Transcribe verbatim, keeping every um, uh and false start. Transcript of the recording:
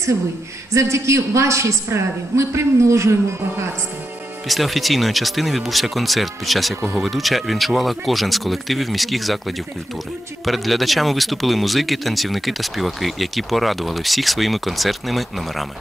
Це ви. Завдяки вашій справі ми примножуємо багатство. Після офіційної частини відбувся концерт, під час якого ведуча віншувала кожен з колективів міських закладів культури. Перед глядачами виступили музики, танцівники та співаки, які порадували всіх своїми концертними номерами.